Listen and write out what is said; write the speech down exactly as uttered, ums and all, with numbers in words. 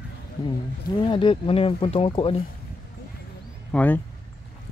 Hmm. Ni ada mana puntung rokok ni? Ha ni.